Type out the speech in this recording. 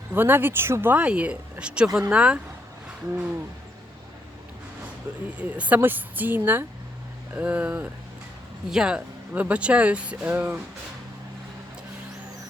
Вона відчуває, що вона самостійна. Я вибачаюсь.